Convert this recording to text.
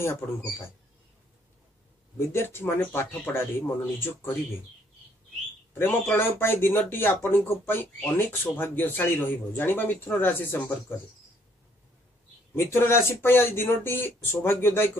ଆପଣଙ୍କ ପାଇଁ। ବିଦ୍ୟାର୍ଥୀମାନେ ପାଠପଢ଼ାରେ ମନୋନିଯୋଗ କରିବେ। ପ୍ରେମ ପ୍ରଣୟ ପାଇଁ ଦିନଟି ଆପଣଙ୍କ ପାଇଁ ଅନେକ ସୌଭାଗ୍ୟଶାଳୀ ରହିବ। ଜାଣିବା ମିଥୁନ ରାଶି ସମ୍ପର୍କରେ। ମିଥୁନ ରାଶି ପାଇଁ ଆଜି ଦିନଟି ସୌଭାଗ୍ୟଦାୟକ।